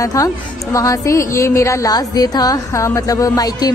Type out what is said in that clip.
था वहाँ से। ये मेरा लास्ट डे था, मतलब मायके।